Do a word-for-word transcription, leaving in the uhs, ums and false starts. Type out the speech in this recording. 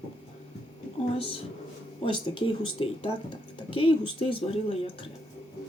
Ось. Ось такий густий. Так, так, такий густий зварила я крем.